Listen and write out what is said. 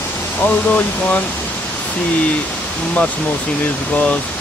Although you can't see much more sceneries because